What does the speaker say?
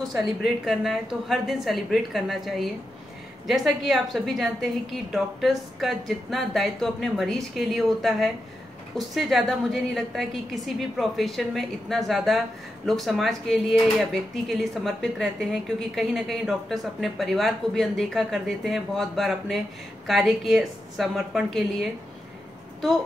Celebrate करना है तो हर दिन सेलिब्रेट करना चाहिए। जैसा कि आप सभी जानते हैं कि डॉक्टर्स का जितना दायित्व अपने मरीज के लिए होता है, उससे ज़्यादा मुझे नहीं लगता है कि किसी भी प्रोफेशन में इतना ज़्यादा लोग समाज के लिए या व्यक्ति के लिए समर्पित रहते हैं, क्योंकि कहीं ना कहीं डॉक्टर्स अपने परिवार को भी अनदेखा कर देते हैं बहुत बार अपने कार्य के समर्पण के लिए। तो।